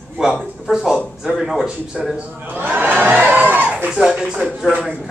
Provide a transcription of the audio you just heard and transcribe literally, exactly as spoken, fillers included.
Well, first of all, does everybody know what sheepshead is? No. It's a, it's a German.